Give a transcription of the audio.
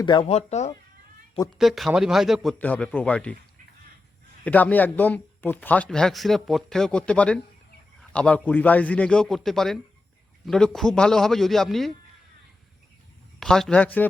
ব্যবহারটা প্রত্যেক খামারি ভাইদের করতে হবে প্রোবায়োটিক। এটা আপনি একদম ফার্স্ট ভ্যাকসিনের পর থেকেও করতে পারেন, আবার 20-22 দিনে গিয়েও করতে পারেন। মোটামুটি খুব ভালো হবে যদি আপনি ফার্স্ট ভ্যাকসিনের।